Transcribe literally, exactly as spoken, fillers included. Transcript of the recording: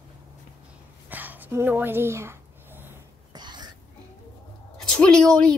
No idea. That's really all he.